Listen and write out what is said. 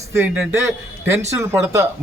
ఏంటంటే టెన్షన్ పడతా.